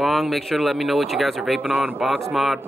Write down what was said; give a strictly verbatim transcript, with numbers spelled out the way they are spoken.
Make sure to let me know what you guys are vaping on, box mod.